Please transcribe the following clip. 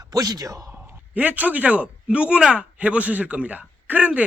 보시죠. 예초기 작업 누구나 해보셨을 겁니다. 그런데